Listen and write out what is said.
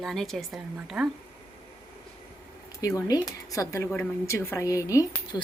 ఇలానే చేస్తారనమాట. ఇగోండి సద్దలు కూడా మంచిగా ఫ్రై అయినాయి.